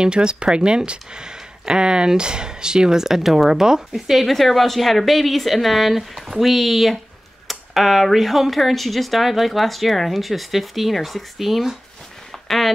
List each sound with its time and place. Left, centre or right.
0.0 s speech: right
3.9 s speech: centre
12.3 s a sound: centre